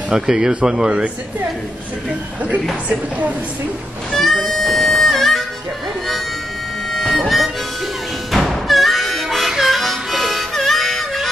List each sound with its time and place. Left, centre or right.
0.1 s speech: centre
2.9 s a woman's voice: right
4.2 s music: centre
6.9 s harmonica: centre
8.3 s music: centre
9.5 s harmonica: centre